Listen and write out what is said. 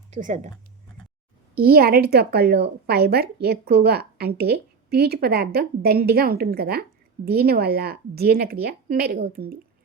చూసేద్దాం. ఈ అరటి తొక్కల్లో ఫైబర్ ఎక్కువగా, అంటే పీచు పదార్థం దండిగా ఉంటుంది కదా, దీనివల్ల జీర్ణక్రియ మెరుగవుతుంది.